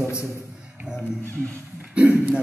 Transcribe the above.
Sorts of